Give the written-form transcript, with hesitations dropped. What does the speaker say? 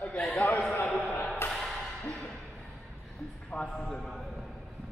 Okay, that was not bad. These crosses are not.